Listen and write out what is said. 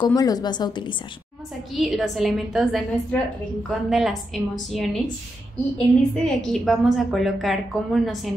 cómo los vas a utilizar. Tenemos aquí los elementos de nuestro rincón de las emociones y en este de aquí vamos a colocar cómo nos